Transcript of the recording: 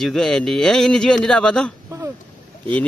Juga ini juga yang didapat toh? Ini.